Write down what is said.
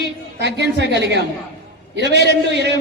తగ్గించగలిగాము. 22, 23.